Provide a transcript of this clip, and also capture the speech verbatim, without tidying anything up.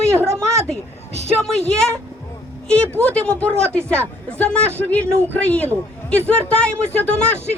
Громади, що ми є і будемо боротися за нашу вільну Україну. І звертаємося до наших.